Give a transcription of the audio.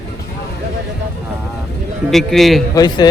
বিক্রি হয়েছে।